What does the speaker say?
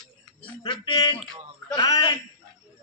15-9.